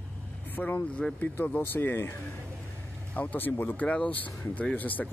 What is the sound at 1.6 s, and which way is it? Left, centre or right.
Speech, left.